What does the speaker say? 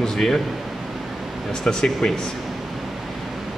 Vamos ver esta sequência.